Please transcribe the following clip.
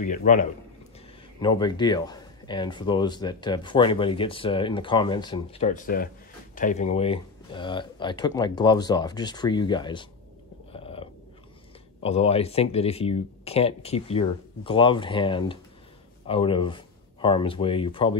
We get runout. No big deal. And for those that, before anybody gets in the comments and starts typing away, I took my gloves off just for you guys. Although I think that if you can't keep your gloved hand out of harm's way, you probably